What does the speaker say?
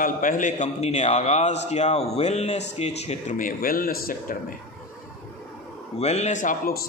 साल पहले कंपनी ने आगाज किया वेलनेस के क्षेत्र में, वेलनेस सेक्टर में। वेलनेस आप लोग।